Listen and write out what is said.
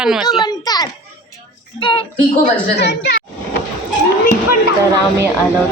छान वाटलं. पिको वज्रदंती. तर आम्ही आलो.